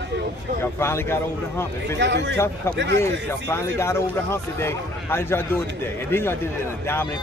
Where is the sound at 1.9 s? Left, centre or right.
Right.